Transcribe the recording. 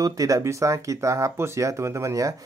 Tidak bisa kita hapus ya teman-teman ya.